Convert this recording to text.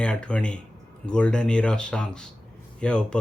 आठवणी, golden era songs या.